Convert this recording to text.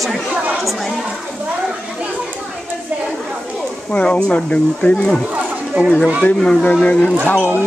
Ông ở đừng tim, ông yếu tim mà sau ông.